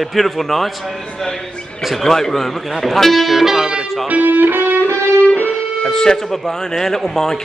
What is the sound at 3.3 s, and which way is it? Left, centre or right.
Speech, centre.